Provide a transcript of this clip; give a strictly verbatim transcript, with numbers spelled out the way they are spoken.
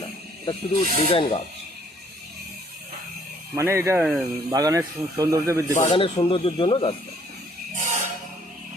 এটা শুধু ডিজাইন গাছ। মানে এটা বাগানের সৌ- সৌন্দর্য বৃদ্ধি করে। বাগানের সৌন্দর্যের জন্য গাছটা।